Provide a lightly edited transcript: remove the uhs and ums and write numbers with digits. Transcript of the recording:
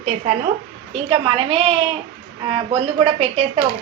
పెట్టేశాను. ఇంకా మనమే బొందు కూడా పెట్టేస్తే ఒక.